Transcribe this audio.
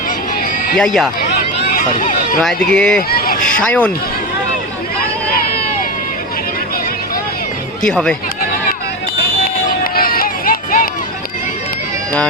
Yahya sorry, এবং এদিকে সায়ন, কি হবে? না।